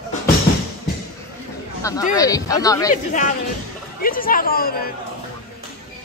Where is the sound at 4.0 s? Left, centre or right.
Left.